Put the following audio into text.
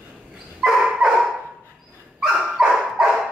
(no speech)